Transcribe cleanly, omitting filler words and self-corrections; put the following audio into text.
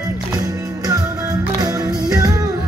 君を守るよ。